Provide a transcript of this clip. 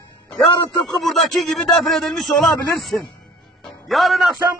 Yarın tıpkı buradaki gibi defnedilmiş olabilirsin. Yarın akşam.